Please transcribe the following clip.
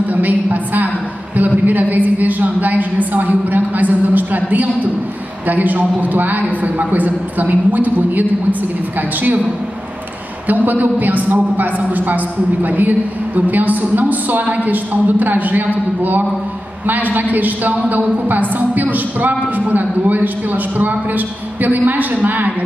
Também passado, pela primeira vez, em vez de andar em direção a Rio Branco, nós andamos para dentro da região portuária. Foi uma coisa também muito bonita e muito significativa. Então, quando eu penso na ocupação do espaço público ali, eu penso não só na questão do trajeto do bloco, mas na questão da ocupação pelos próprios moradores, pelo imaginário.